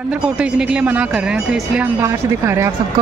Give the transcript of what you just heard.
अंदर फोटो खींचने के लिए मना कर रहे हैं तो इसलिए हम बाहर से दिखा रहे हैं आप सबको।